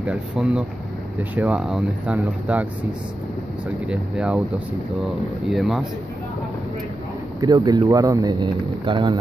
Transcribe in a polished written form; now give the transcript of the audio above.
Que al fondo te lleva a donde están los taxis, los alquileres de autos y todo y demás. Creo que el lugar donde cargan